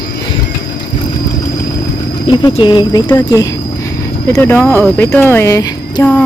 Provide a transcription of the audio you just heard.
Ít cái chị bé tôi đó ở bé tôi cho.